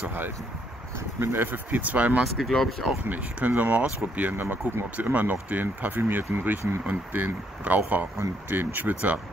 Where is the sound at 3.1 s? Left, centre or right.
Right.